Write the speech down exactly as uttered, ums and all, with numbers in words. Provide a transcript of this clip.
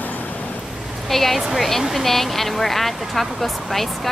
Hey guys, we're in Penang and we're at the Tropical Spice Garden.